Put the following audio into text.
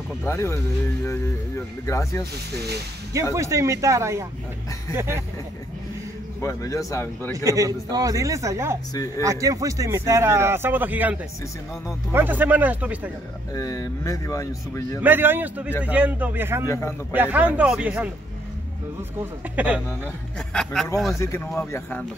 Al contrario, gracias. ¿Quién fuiste a imitar allá? Bueno, ya sabes, ¿para qué lo contestamos? No, diles allá. Sí, ¿A quién fuiste a imitar sí, mira, a Sábado Gigante? Sí, no. ¿Cuántas semanas estuviste allá? Medio año estuve yendo. Medio año estuviste yendo, viajando, viajando o viajando. Las dos cosas. No. Mejor vamos a decir que no va viajando.